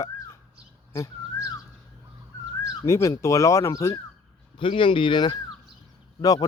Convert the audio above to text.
นี่เป็นตัวล้อน้ำผึ้ง ผึ้งยังดีเลยนะ ดอก